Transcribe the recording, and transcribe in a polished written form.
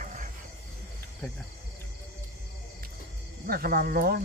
เผ็ดนะ ไม่ขนาดร้อน